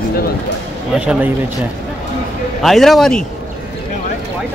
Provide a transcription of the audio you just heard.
माशाल्लाह ये भी अच्छा है। हैदराबादी।